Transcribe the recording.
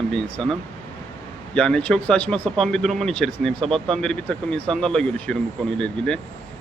Bir insanım. Yani çok saçma sapan bir durumun içerisindeyim. Sabahtan beri bir takım insanlarla görüşüyorum bu konuyla ilgili.